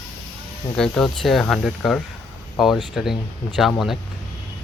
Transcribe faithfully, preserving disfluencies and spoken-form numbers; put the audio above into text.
গাড়িটা হচ্ছে হান্ড্রেড কার, power steering, জাম অনেক।